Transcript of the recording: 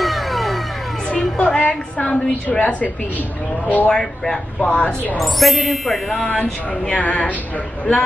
Simple egg sandwich recipe for breakfast. Pwede rin for lunch, ganyan.